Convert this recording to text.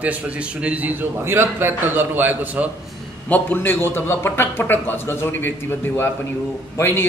त्यसपछि सुनिलजी जो भगीरथ प्रयत्न गर्नुभएको छ, म पुण्य गौतमलाई पटक पटक घचघचाउने व्यक्तिमध्ये उहाँ पनि हो। बहिनी।